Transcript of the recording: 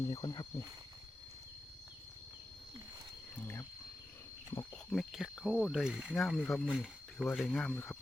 นี่คนครับนี่ นี่ครับ หมกแม่แก๊กเขาได้งามอยู่ครับมื้อนี้ถือว่าได้งามอยู่ครับ